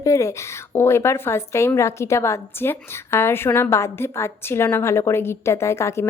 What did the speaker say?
পেরে ও এবার first time রাখিটা বাঁধছে। আর সোনা বাঁধতে পারছিল না ভালো করে গিটটা, তাই কাকিমা।